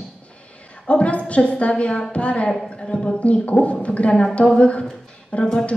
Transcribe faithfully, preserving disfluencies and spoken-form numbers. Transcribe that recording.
Obraz przedstawia parę robotników w granatowych roboczych.